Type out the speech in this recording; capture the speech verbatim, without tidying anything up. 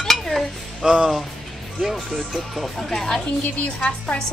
Or Uh, yeah, okay, cup of coffee. Okay, I can give you half price.